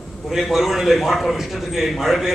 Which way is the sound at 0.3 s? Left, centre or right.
Centre.